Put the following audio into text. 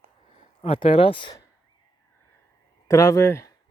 A teraz trawę.